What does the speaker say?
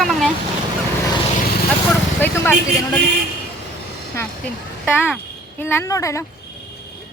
ಮಗನೇ, ಅದು ಕೊಡು. ಕೈ ತುಂಬ ಆಗ್ತಿದೆ ನೋಡೋದು. ಹಾಂ, ತಿನ್. ಇಲ್ಲಿ ನಾನು ನೋಡಲ್ಲ.